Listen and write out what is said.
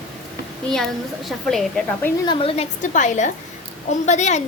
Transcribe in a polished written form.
ഇനി ഞാനൊന്ന് ഷഫിൾ ചെയ്യട്ടെ കേട്ടോ. അപ്പോൾ ഇനി നമ്മൾ നെക്സ്റ്റ് പൈല് 9